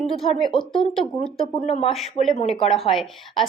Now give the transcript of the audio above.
হিন্দু ধর্মে অত্যন্ত গুরুত্বপূর্ণ মাস বলে মনে করা হয়। আজ।